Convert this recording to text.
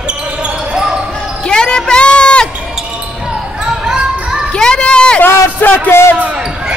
Get it back! Get it! 5 seconds!